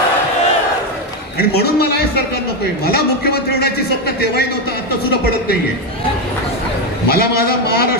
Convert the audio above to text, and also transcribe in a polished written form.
आणि म्हणून मला हे सरकार नकोय. मला मुख्यमंत्री होण्याची स्वप्न तेव्हाही नव्हतं, आता सुद्धा पडत नाहीये. मला माझा महाराष्ट्र.